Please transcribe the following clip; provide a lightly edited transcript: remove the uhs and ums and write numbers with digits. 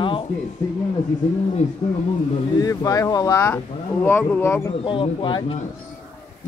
E vai rolar logo logo um polo aquático.